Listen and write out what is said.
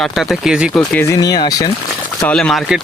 4টাতে KG KG নিয়ে আসেন, তাহলে মার্কেট।